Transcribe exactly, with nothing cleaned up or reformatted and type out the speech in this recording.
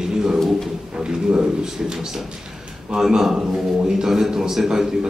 リニューアル、オープン、リニューアルしてきました。まあ、今あのインターネットの世界という